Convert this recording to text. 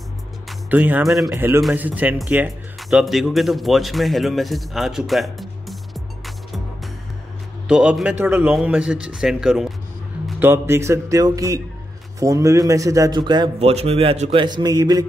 तो यहाँ मैंने hello message send किया है, तो आप देखोगे तो वॉच में हेलो मैसेज आ चुका है। तो अब मैं थोड़ा long message send करूँगा, तो आप देख सकते हो कि फ़ोन में भी मैसेज आ चुका है, वॉच में भी आ चुका है। इसमें ये भी